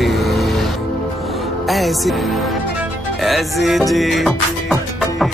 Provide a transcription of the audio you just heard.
ऐसी ऐसी जीत।